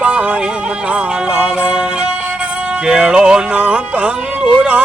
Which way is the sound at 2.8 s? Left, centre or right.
Centre.